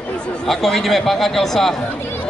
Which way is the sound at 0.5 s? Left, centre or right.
Centre.